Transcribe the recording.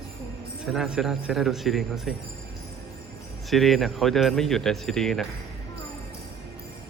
เซล่าเซล่าเซล่าดูซีรีนเขาสิ ซีรีนน่ะเขาเดินไม่หยุดเลยซีรีนน่ะ